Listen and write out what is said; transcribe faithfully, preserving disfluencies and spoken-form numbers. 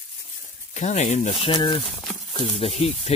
Kinda in the center, 'cause the heat